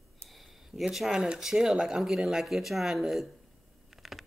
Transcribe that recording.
You're trying to chill. Like, I'm getting like you're trying to